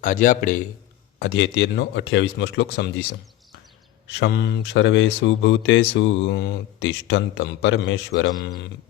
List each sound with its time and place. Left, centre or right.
0.0 s a man's voice: left
1.2 s speech: left
4.1 s speech: left